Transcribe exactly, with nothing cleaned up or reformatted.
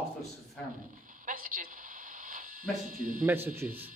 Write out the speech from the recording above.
Arthur Satanic. Messages. Messages. Messages.